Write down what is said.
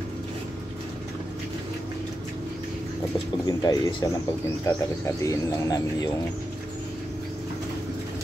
Tapos pagbinta, isa lang pagbinta, tapos hatiin lang namin yung.